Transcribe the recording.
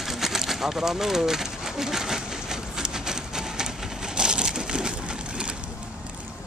Not that I know of.